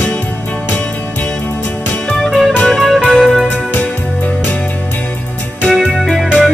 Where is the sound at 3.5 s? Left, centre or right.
Left.